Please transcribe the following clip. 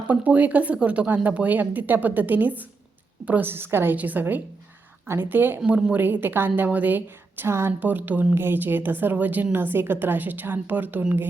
आपण पोहे कसं करतो, कांदा पोहे, अगदी त्या पद्धतीनेच प्रोसेस करायची सगळी. आणि ते मुरमुरे ते कांद्यामध्ये छान परतून घ्यायचे. तर सर्व जिन्नस एकत्र असे छान परतून घ्यायचे.